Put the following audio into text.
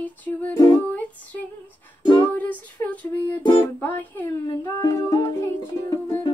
Hate you, but oh, it stings. How does it feel to be adored by him? And I won't hate you, but